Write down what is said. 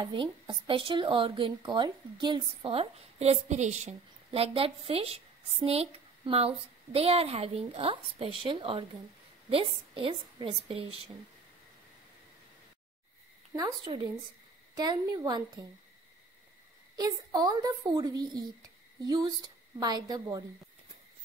Having a special organ called gills for respiration. Like that fish, snake, mouse, they are having a special organ. This is respiration. Now students, tell me one thing. Is all the food we eat used by the body?